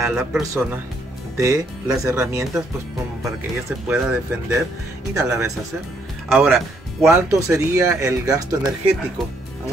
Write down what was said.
A la persona de las herramientas, pues para que ella se pueda defender y a la vez hacer. Ahora, ¿cuánto sería el gasto energético?